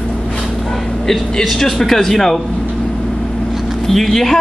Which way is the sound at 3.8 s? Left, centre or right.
Centre.